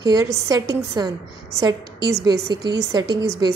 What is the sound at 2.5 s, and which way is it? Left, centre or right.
A woman's voice, centre.